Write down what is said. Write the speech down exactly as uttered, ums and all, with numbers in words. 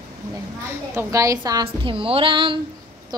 तो गाइस आज थे मोहरम। तो।